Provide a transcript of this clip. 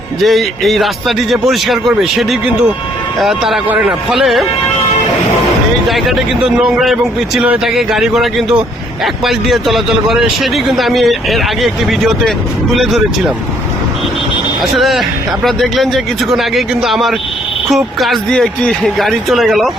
যে এই রাস্তাটি যে পরিষ্কার করবে সেটি কিন্তু তারা করে না। ফলে এই জায়গাটা কিন্তু নোংরা এবং পিচ্ছিল হয়ে থাকে, গাড়ি ঘোড়া কিন্তু এক পাশ দিয়ে চলাচল করে। সেটি কিন্তু আমি এর আগে একটি ভিডিওতে তুলে ধরেছিলাম। আসলে আপনারা দেখলেন যে কিছুক্ষণ আগে কিন্তু আমার খুব কাছ দিয়ে একটি গাড়ি চলে গেল।